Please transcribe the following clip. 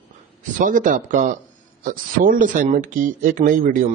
स्वागत है आपका सोल्ड असाइनमेंट की एक नई वीडियो में।